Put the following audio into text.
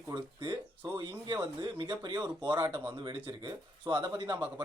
கொடுத்து ஸோ இங்கே வந்து மிகப்பெரிய ஒரு போராட்டம் வந்து வெடிச்சிருக்கு. ஸோ அதை பற்றி தான் பார்க்க போறோம்.